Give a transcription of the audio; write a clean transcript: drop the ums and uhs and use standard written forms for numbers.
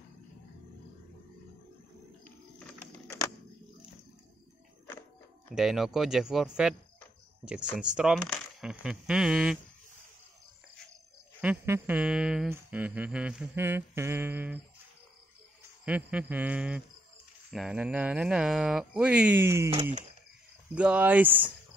Dinoco, Jeff Corvette, Jackson Storm. Nah, nah, nah, nah, nah. Wih, guys.